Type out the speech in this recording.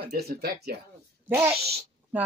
Disinfect you. That.